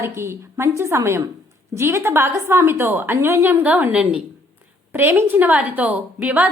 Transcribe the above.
వారికి మంచి సమయం. జీవిత భాగస్వామితో అన్యోన్యంగా ఉండండి. ప్రేమించిన వారితో వివాదాలు.